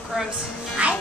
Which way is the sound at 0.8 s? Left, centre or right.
Right.